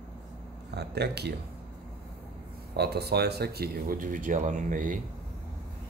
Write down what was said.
Até aqui, ó. Falta só essa aqui. Eu vou dividir ela no meio.